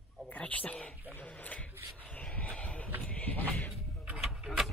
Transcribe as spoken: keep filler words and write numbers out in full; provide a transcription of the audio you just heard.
Короче, все.